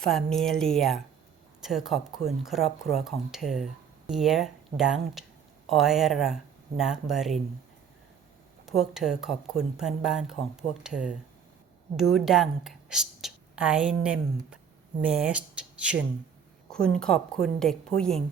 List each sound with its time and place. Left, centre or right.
0.0 s speech: centre
8.6 s a woman's voice: centre